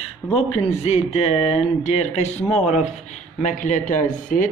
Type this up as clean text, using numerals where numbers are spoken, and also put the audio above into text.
دوك نزيد ندير قيس مغرف ماكله تاع الزيت.